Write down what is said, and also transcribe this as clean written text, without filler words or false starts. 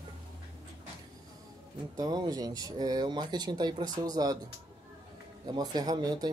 Então, gente, o marketing está aí para ser usado. É uma ferramenta.